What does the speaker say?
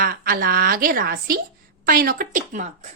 అలాగే రాసి పైన ఒక టిక్ మార్క్.